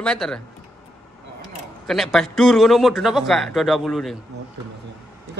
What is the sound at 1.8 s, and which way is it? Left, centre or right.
Speech, centre.